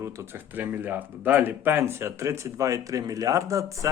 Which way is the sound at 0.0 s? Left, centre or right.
Right.